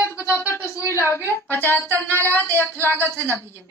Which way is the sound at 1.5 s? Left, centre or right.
Left.